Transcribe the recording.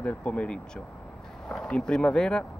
Del pomeriggio. In primavera.